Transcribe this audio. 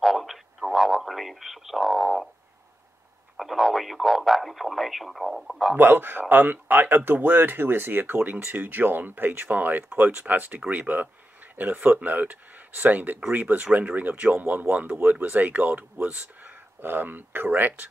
Odd to our beliefs. So I don't know where you got that information from. But, well, the word "who is he," according to John, page 5, quotes Pastor Greeber in a footnote saying that Greeber's rendering of John 1:1, the word was a God, was correct.